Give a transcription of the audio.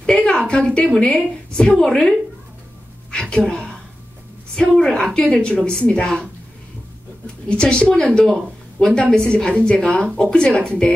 때가 악하기 때문에 세월을 아껴라. 세월을 아껴야 될 줄로 믿습니다. 2015년도 원단 메시지 받은 제가 엊그제 같은데.